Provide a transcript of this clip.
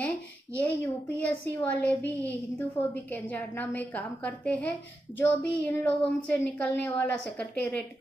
ये यूपीएससी वाले भी हिंदू फोबिक एजेंडा में काम करते हैं। जो भी इन लोगों से निकलने वाला सेक्रेटेरिएट।